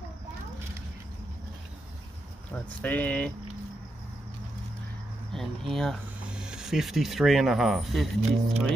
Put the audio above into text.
That's there. And here. 53 and a half. 53.